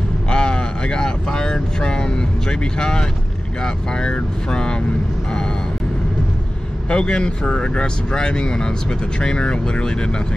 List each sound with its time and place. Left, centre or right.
0.3 s speech: left
6.9 s speech: left